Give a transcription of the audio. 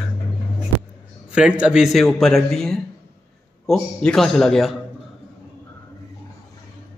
Friends अभी इसे ऊपर रख दिए हैं। ओ ये कहाँ चला गया?